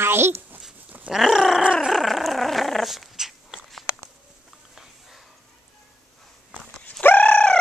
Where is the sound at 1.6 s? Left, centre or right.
Centre.